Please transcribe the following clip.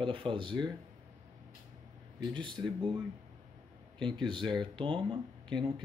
Para fazer e distribui. Quem quiser toma, quem não